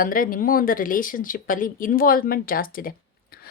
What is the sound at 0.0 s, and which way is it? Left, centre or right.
Speech, left.